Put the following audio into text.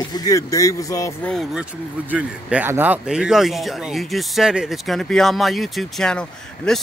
Don't forget Davis Off Road, Richmond, Virginia. Yeah, no, there you go. You just said it. It's going to be on my YouTube channel. And listen.